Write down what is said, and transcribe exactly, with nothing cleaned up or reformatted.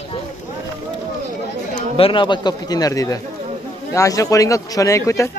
Bir navbatga olib ketinglar dedi. Ya shuni qo'lingga shonaga ko'tar.